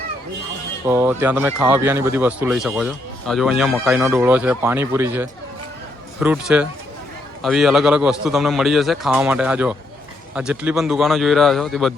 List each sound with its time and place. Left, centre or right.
0.9 s speech: centre